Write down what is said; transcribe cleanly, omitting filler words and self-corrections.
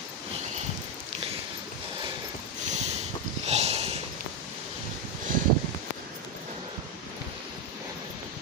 (no speech)